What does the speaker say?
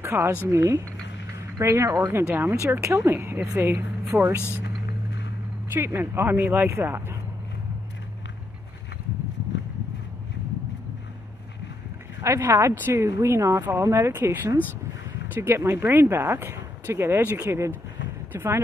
Cause me brain or organ damage or kill me if they force treatment on me like that. I've had to wean off all medications to get my brain back, to get educated, to find